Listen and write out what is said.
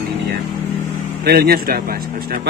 Ini ya, relnya sudah pas. Kalau sudah.